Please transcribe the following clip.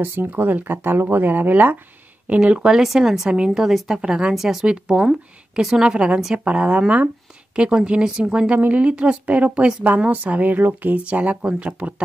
5 del catálogo de Arabela, en el cual es el lanzamiento de esta fragancia Sweet Bomb, que es una fragancia para dama que contiene 50 mililitros, pero pues vamos a ver lo que es ya la contraportada.